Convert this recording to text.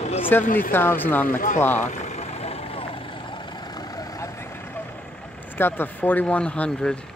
70,000 on the clock. It's got the 4100.